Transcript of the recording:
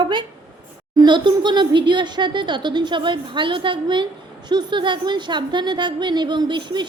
হবে নতুন কোনো ভিডিওর সাথে। ততদিন সবাই ভালো থাকবেন, সুস্থ থাকবেন, সাবধানে থাকবেন এবং বেশি বেশি।